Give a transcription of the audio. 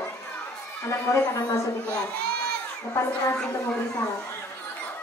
Anak murid akan masuk di kelas. Depan kelas untuk memberi salam.